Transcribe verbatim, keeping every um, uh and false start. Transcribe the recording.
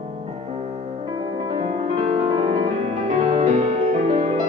(no speech)